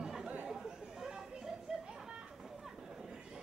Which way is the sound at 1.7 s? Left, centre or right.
Centre.